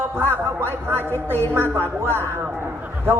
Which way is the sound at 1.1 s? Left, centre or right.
Left.